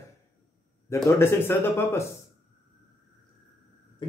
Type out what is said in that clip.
That doesn't serve the purpose.